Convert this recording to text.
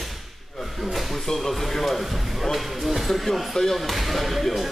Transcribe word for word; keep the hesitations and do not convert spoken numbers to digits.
Артем, пусть он разогревается. Он с Артем стоял, ничего не делал.